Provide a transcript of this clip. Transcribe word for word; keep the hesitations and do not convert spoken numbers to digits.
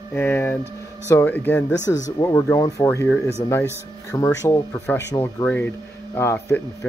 And so again, this is what we're going for here, is a nice commercial professional grade uh, fit and finish.